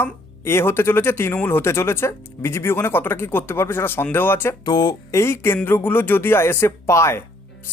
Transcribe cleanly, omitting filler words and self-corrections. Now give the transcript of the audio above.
এ হতে চলেছে, তৃণমূল হতে চলেছে। বিজেপি ওখানে কতটা কি করতে পারবে সেটা সন্দেহ আছে। তো এই কেন্দ্রগুলো যদি আইএসএফ পায়,